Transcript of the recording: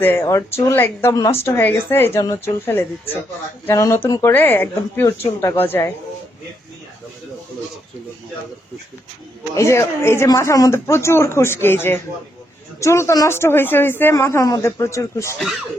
ওর চুল একদম নষ্ট হয়ে গেছে, এই জন্য চুল ফেলে দিচ্ছে, যেন নতুন করে একদম পিওর চুলটা গজায়। এই যে মাথার মধ্যে প্রচুর খুশকি, এই যে চুল তো নষ্ট হয়েছে হয়েছে, মাথার মধ্যে প্রচুর খুশকি।